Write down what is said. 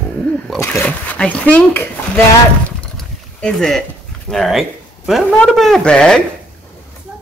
Ooh, okay. I think that is it. All right. Well, not a bad bag.